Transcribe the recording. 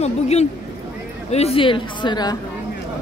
Ama bugün özel sıra.